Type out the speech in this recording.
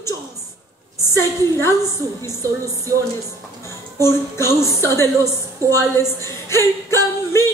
Muchos seguirán sus disoluciones, por causa de los cuales el camino.